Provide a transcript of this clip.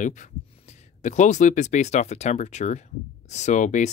Loop. The closed loop is based off the temperature, so